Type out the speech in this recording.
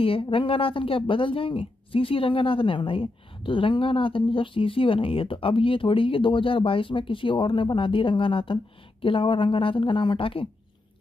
है। रंगानाथन क्या बदल जाएंगे? सीसी रंगानाथन ने बनाई है, तो रंगानाथन ने जब सीसी बनाई है तो अब ये थोड़ी कि 2022 में किसी और ने बना दी रंगानाथन के अलावा, रंगानाथन का नाम हटा के।